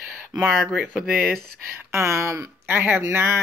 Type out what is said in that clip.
Margaret, for this. I have not.